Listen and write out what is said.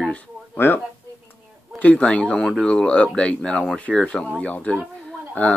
Well, two things. I want to do a little update, and then I want to share something with y'all too.